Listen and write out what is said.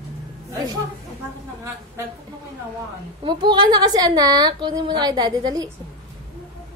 Ay, bakit? Bakit na nga? Nagpuk na ko yung hawakan. Umupo ka na kasi, anak. Kunin mo na kay daddy. Dali.